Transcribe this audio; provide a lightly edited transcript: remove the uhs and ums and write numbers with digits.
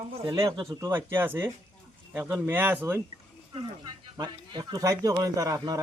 ছেলে, একটা ছোট বাচ্চা আছে, একজন মেয়ে আছে, একটু সাহায্য করেন তারা আপনারা।